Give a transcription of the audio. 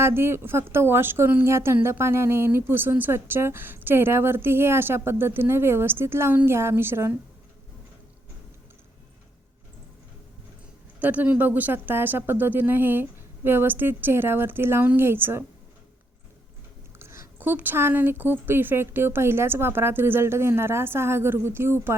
आधी फक्त वॉश करून घ्या थंड पाण्याने आणि पुसून स्वच्छ चेहऱ्यावरती हे अशा पद्धतीने व्यवस्थित लावून घ्या मिश्रण. तर तुम्ही बघू शकता अशा पद्धतीने हे व्यवस्थित चेहऱ्यावरती लावून घ्यायचं. खूप छान आणि खूप इफेक्टिव्ह, पहिल्याच वापरात रिझल्ट देणारा असा हा घरगुती उपाय.